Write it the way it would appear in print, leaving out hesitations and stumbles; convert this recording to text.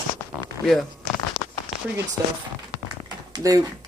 Yeah, pretty good stuff. They.